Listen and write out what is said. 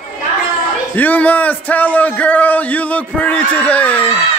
You must tell a girl you look pretty today.